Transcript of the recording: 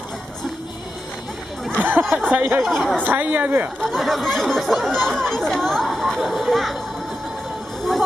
最悪、最悪や。